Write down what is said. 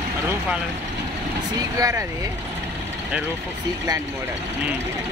Roof seek గారు అది. ఏ roof? Seek land model.